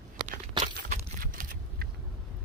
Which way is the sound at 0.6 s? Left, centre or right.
Right.